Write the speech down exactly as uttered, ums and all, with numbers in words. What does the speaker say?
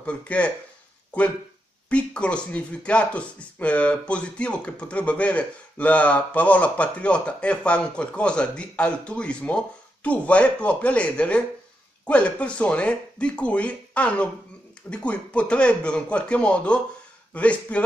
Perché quel piccolo significato eh, positivo che potrebbe avere la parola patriota è fare un qualcosa di altruismo, tu vai proprio a ledere quelle persone di cui hanno, di cui potrebbero in qualche modo respirare.